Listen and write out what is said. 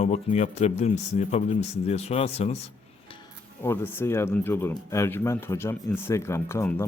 Bakımı yaptırabilir misiniz, yapabilir misiniz diye sorarsanız orada size yardımcı olurum. Ercüment Hocam Instagram kanalından.